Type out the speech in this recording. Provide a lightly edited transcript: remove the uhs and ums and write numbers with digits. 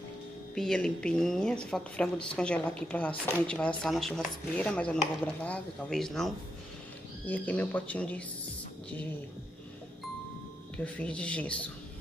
Pia limpinha, só falta o frango descongelar aqui pra assar. A gente vai assar na churrasqueira, mas eu não vou gravar, talvez não. E aqui meu potinho de que eu fiz de gesso.